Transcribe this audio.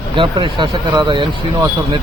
ಜನಪ್ರಿಯ ಶಾಸಕರಾದ ಎನ್ ಶ್ರೀನಿವಾಸ್ ಅವರ.